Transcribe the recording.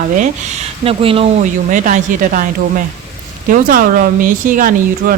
ပဲနှစ်ကွင်းလုံးကိုယူမယ်တိုင်ရှည်တတိုင်ထိုးမယ်ဒီဥစ္စာကိုတော့မင်းရှိကနေယူထိုး။